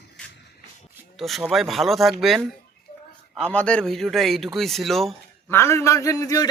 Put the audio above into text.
তো সবাই ভালো থাকবেন। আমাদের ভিডিওটা এইটুকুই ছিল। মানুষ মানুষের নীতি।